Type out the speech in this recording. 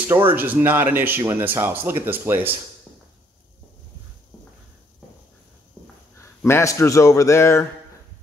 Storage is not an issue in this house. Look at this place. Master's over there.